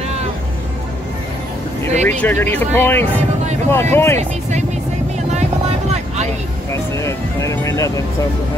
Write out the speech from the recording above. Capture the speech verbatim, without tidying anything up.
Need a retrigger, need some coins. Come on, coins. Save me, save me, save me, alive, alive, alive. I. That's it. I didn't win nothing. So.